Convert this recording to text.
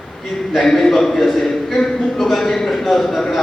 की लँग्वेज बाबतीत असेल, कारण खूप लोकांचे प्रश्न असतात, कारण.